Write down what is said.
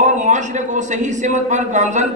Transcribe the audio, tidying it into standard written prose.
और मुआशरे को सही सिमत पर गामज़न।